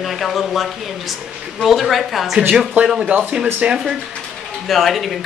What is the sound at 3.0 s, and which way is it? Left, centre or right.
Speech, right.